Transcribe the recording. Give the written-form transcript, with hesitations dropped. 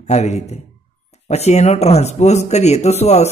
આવી રીતે. પછી એનો ટ્રાન્સપોઝ કરીએ તો શું આવશે?